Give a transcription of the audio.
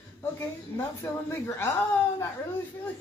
Okay, not feeling the, oh, not really feeling.